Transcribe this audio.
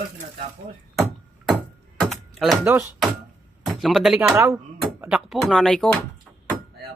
Natapos. 2:00. Ng madaling araw. Adak po, nanay ko. Kaya.